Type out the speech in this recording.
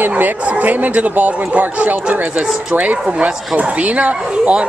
Mix, who came into the Baldwin Park shelter as a stray from West Covina on